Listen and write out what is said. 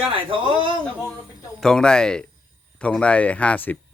ไหนทง ทงได้ 50